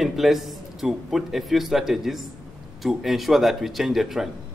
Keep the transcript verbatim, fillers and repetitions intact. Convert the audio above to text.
In place to put a few strategies to ensure that we change the trend.